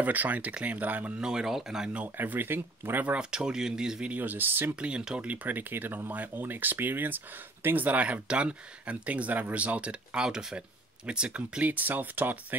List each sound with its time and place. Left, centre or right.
0.0 s speech: right
1.2 s speech: centre
1.9 s speech: right
3.1 s speech: centre
4.1 s speech: right
4.7 s speech: centre